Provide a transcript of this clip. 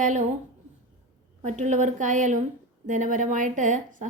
മറ്റുള്ളവർക്കായാലും ധനപരമായിട്ട്.